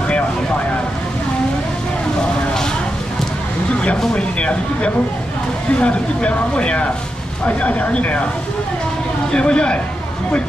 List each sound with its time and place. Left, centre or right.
4.1 s a sound: left
5.8 s speech: left
9.3 s speech: centre